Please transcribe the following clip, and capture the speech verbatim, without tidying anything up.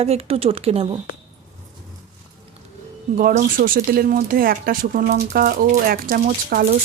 একটু চটকে নেব। গরম সর্ষে তেলের মধ্যে একটা শুকনো লঙ্কা ও এক চামচ কালো।